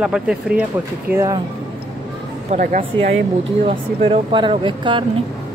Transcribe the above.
La parte fría, pues que queda para acá sí hay embutido así, pero para lo que es carne.